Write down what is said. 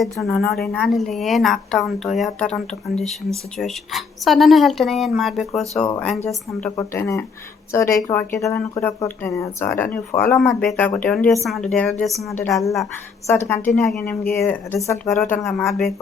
ಇದ್ರು ನೋಡಿ, ನಾನಿಲ್ಲಿ ಏನು ಆಗ್ತಾ ಉಂಟು, ಯಾವ ಥರ ಉಂಟು condition, situation. So ಅದನ್ನು ಹೇಳ್ತೇನೆ ಏನು ಮಾಡಬೇಕು. So angels number ಕೊಡ್ತೇನೆ, ಸೊ ರೇಖೆ ವಾಕ್ಯಗಳನ್ನು ಕೂಡ ಕೊಡ್ತೇನೆ. ಸೊ ಅದನ್ನು ನೀವು ಫಾಲೋ ಮಾಡಬೇಕಾಗುತ್ತೆ. ಒಂದು ದಿವಸ ಮಾಡೋದು, 2 ದಿವಸ ಮಾಡೋದು ಅಲ್ಲ. ಸೊ ಅದು ಕಂಟಿನ್ಯೂ ಆಗಿ ನಿಮಗೆ ರಿಸಲ್ಟ್ ಬರೋ ತನಕ ಮಾಡಬೇಕು.